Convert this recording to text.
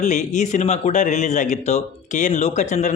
ಈ ಸಿನಿಮಾ ಕೂಡ ರಿಲೀಸ್ ಆಗಿತ್ತು. ಕೆಎನ್ ಲೋಕಚಂದ್ರನ್.